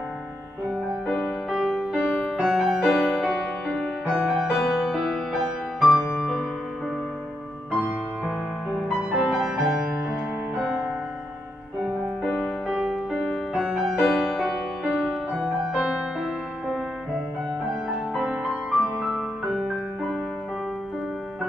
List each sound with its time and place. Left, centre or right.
1.5 s music: centre
7.8 s music: centre
9.1 s music: centre
12.6 s music: centre
15.4 s music: centre
18.3 s music: centre